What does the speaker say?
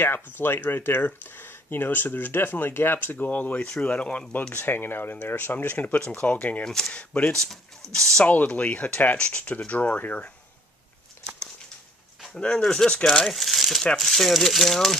Gap of light right there. You know, so there's definitely gaps that go all the way through. I don't want bugs hanging out in there, so I'm just going to put some caulking in. But it's solidly attached to the drawer here. And then there's this guy. Just have to sand it down.